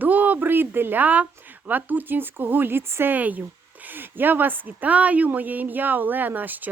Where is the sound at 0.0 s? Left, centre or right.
Right.